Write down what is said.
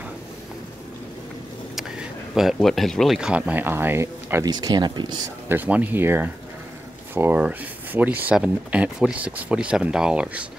But what has really caught my eye are these canopies. There's one here for $47.